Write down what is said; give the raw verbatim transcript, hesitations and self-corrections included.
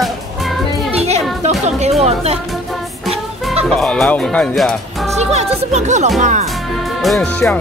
D M 都送给我，对。好，来我们看一下。奇怪，这是万客隆啊。有点像。